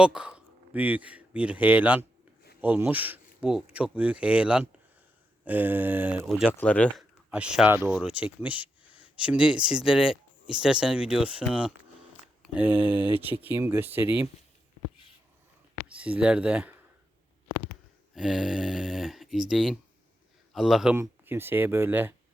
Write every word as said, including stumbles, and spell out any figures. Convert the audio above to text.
Çok büyük bir heyelan olmuş. Bu çok büyük heyelan e, ocakları aşağı doğru çekmiş. Şimdi sizlere isterseniz videosunu e, çekeyim, göstereyim. Sizler de e, izleyin. Allah'ım kimseye böyle.